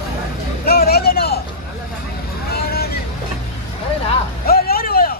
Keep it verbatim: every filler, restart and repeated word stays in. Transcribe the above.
ராஜனா.